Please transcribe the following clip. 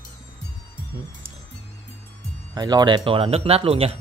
Lo đẹp rồi là nứt nát luôn nha.